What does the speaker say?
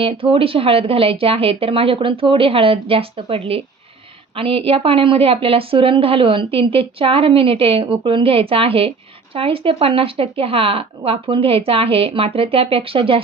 थोडीशी हळद घालायची आहे, तर माझ्याकडून थोडी हळद जास्त पडली. आणि या पाण्यामध्ये आपल्याला सुरण घालून 3 ते 4 मिनिटे उकळून घ्यायचं आहे. 40 ते 50% हा वाफवून घ्यायचा आहे, मात्र त्यापेक्षा जास्त.